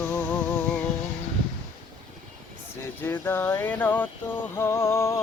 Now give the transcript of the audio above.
সেজদায় নত।